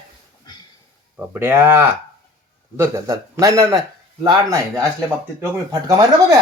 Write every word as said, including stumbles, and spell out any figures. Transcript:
बबड्या, धर त्याला, धर. नाही नाही नाही, लाड नाही असल्या बाबतीत. मी फटका मार ना बाब्या.